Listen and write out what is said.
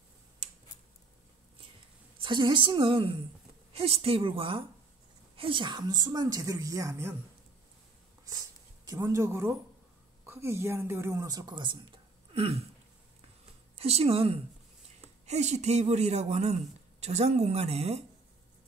사실 hashing은 hash table과 hash 함수만 제대로 이해하면 기본적으로 크게 이해하는데 어려움은 없을 것 같습니다. Hashing은 hash table이라고 하는 저장 공간에